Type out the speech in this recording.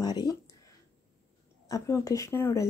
மாதிரி. அப்புறம் கிருஷ்ணரோட.